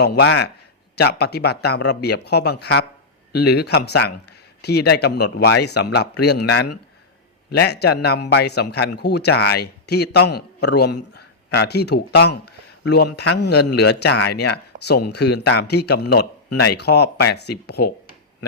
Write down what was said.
องว่าจะปฏิบัติตามระเบียบข้อบังคับหรือคำสั่งที่ได้กำหนดไว้สำหรับเรื่องนั้น และจะนำใบสำคัญคู่จ่ายที่ต้องรวม ที่ถูกต้องรวมทั้งเงินเหลือจ่ายเนี่ยส่งคืนตามที่กำหนดในข้อ 86